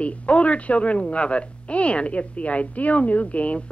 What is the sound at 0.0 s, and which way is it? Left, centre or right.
A child's voice, left.